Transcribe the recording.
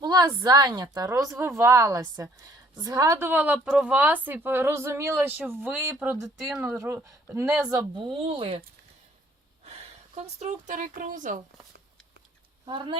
Була зайнята, розвивалася, згадувала про вас і розуміла, що ви про дитину не забули. Конструктори Крузел. Гарне.